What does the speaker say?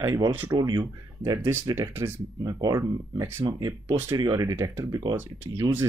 I've also told you that this detector is called maximum a posteriori detector because it uses